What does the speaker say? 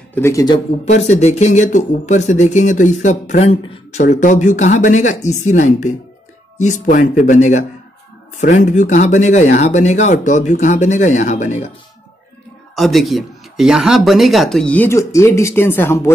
तो देखिए जब ऊपर से देखेंगे तो ऊपर से देखेंगे तो इसका front sorry top view कहाँ बनेगा, इसी लाइन पे, इस पॉइंट पे बनेगा। फ्रंट व्यू कहाँ बनेगा, यहाँ बनेगा, और टॉप व्यू कहाँ बनेगा, यहाँ बनेगा। अब देखिए यहाँ बनेगा तो ये जो ए डिस्टेंस है, हम बोले।